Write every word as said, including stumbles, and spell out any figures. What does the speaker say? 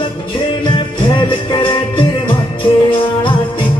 लखे न फैल करे तेरे माथे आला।